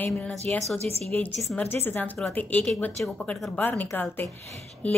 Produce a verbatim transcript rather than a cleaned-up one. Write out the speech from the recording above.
मिलना चाहिए। S O ji, C B I जिस मर्जी से जांच करवाते, एक एक बच्चे को पकड़कर बाहर निकालते।